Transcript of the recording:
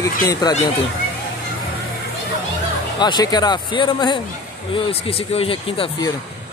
O que tem aí pra dentro aí? Achei que era a feira, mas eu esqueci que hoje é quinta-feira.